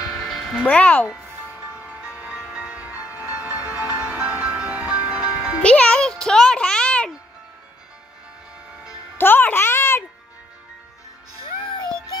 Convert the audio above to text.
Bro. He has a third hand. Third hand. How he